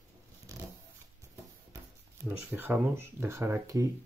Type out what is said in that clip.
Nos fijamos, dejar aquí.